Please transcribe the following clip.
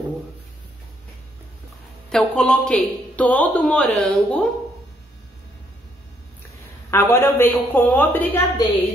Então, eu coloquei todo o morango. Agora eu venho com o brigadeiro.